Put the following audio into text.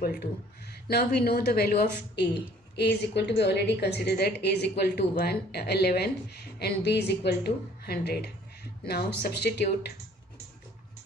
Equal to. Now we know the value of A. A is equal to, we already considered that A is equal to 11 and B is equal to 100. Now substitute.